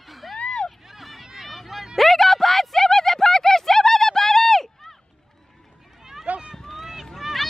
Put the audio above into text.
There you go, bud. Stay with it, Parker. Stay with it, buddy. Go.